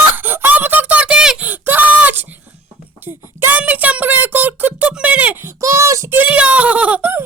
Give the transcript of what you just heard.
Aa, bu doktor değil. Kaç. Gelmeyeceğim buraya, korkuttun beni. Koş, geliyor.